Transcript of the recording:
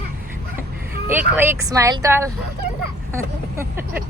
એક એક સ્માઈલ તો હાલ.